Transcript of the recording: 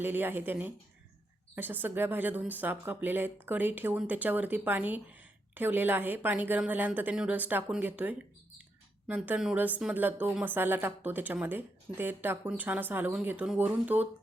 आहे त्याने. अशा सगळ्या भाज्या धुवून साफ कापलेल्या आहेत. कढई ठेवून त्याच्यावरती पाणी ठेवलेलं आहे. पाणी गरम झाल्यानंतर ते नूडल्स टाकून घेतो आहे. नंतर नूडल्समधला तो मसाला टाकतो त्याच्यामध्ये. ते टाकून छान असं हलवून घेतो. वरून तो.